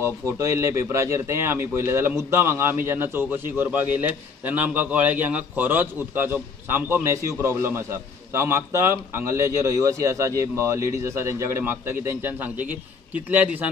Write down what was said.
Photo येयल्ले पेपराचेर ते आमी पळयले. जाल्यार मुद्दाम हांगा आमी जेन्ना चवकशी करपाक येयले तेन्ना आमकां कळ्ळें की हांगा खरोच उदकाचो सामको मॅसीव प्रॉब्लम आसा. सो हांव मागता हांगासरले जे रहिवासी आसा, जे लेडीज आसा तेंच्या कडेन मागता की तेंच्यान सांगचें की कितल्या दिसान.